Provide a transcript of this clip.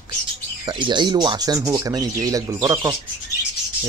فادعي له عشان هو كمان يدعي لك بالبركة.